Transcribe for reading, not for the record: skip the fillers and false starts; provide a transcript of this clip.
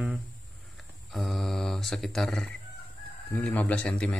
Sekitar ini 15 cm.